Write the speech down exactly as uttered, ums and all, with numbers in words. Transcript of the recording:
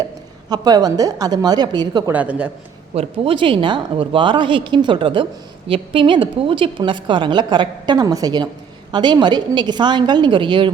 அப்போ வந்து அது மாதிரி அப்படி இருக்கக்கூடாதுங்க. ஒரு பூஜைனா ஒரு வாராகிக்குன்னு சொல்கிறது எப்பயுமே அந்த பூஜை புனஸ்காரங்களை கரெக்டாக நம்ம செய்யணும். அதே மாதிரி இன்றைக்கி சாயங்காலம் நீங்கள் ஒரு ஏழு.